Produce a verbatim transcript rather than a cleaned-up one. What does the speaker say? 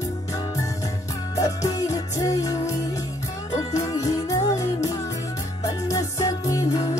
Mapi katheiwui, wuklung hina limili, mangasakmilu.